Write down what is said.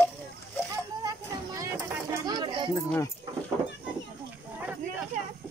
ହଁ।